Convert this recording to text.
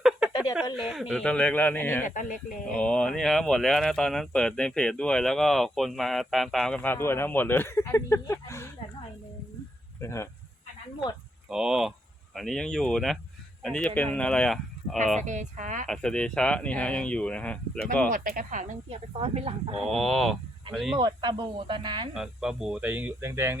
ต้นเดียวต้นเล็กนี่ เหลือต้นเล็กแล้วนี่ฮะ อันนี้เหลือต้นเล็กๆ อ๋อนี่ฮะหมดแล้วนะตอนนั้นเปิดในเพจด้วย แล้วก็คนมาตามตามกันมาด้วยนะหมดเลย อันนี้เหลือหน่อยนึง นะฮะ อันนั้นหมด อ๋ออันนี้ยังอยู่นะ อันนี้จะเป็นอะไรอ่ะ หัสเดชะ อัศเดชะนี่ฮะยังอยู่นะฮะ แล้วก็ มันหมดไปกระถางนึงที่เอาไปซ่อนไว้หลังบ้าน อ๋อ อันนี้หมดตะบูตอนนั้น ปลาบูแต่ยังอยู่แดงๆ